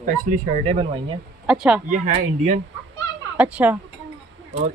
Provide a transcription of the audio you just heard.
Specially शर्टें बनवाई हैं। अच्छा। ये है इंडियन। अच्छा। और।